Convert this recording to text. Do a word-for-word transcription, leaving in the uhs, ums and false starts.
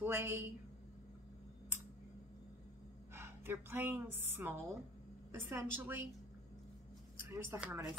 Play, they're playing small, essentially. Here's the Hermit. I